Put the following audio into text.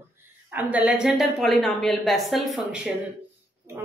அந்த Legendre polynomial, Bessel function.